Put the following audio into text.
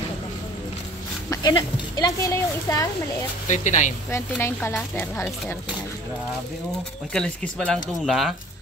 Ilang kilo yung isa? Maliit? 29. 29 pala, pero halos 39. Grabe oh. May kaliskis pa lang tuna.